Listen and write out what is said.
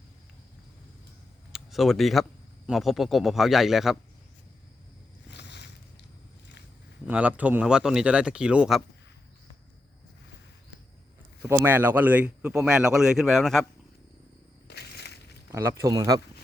สวัสดีครับ มาพบกับกบมะพร้าวใหญ่อีกแล้วครับ มารับชมครับว่าต้นนี้จะได้สักกี่ลูกครับ ซูเปอร์แมนเราก็เลยซูเปอร์แมนเราก็เลยขึ้นไปแล้วนะครับ มารับชมกันครับ